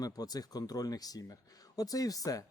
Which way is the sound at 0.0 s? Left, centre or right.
Left.